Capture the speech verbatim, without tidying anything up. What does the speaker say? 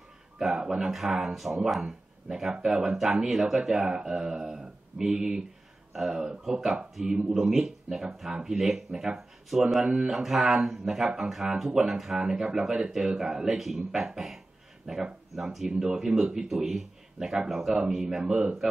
กับวันอังคาร สอง วันนะครับก็วันจันทร์นี่เราก็จะ มี พบกับทีมอุดมมิตรนะครับทางพี่เล็กนะครับส่วนวันอังคารนะครับอังคารทุกวันอังคารนะครับเราก็จะเจอกับไล่ขิง แปดแปด นะครับนำทีมโดยพี่หมึกพี่ตุ๋ยนะครับเราก็มี member ก็